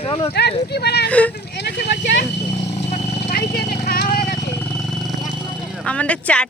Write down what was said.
আমাদের চাট।